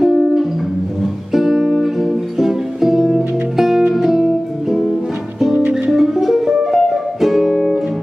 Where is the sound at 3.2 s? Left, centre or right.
Right.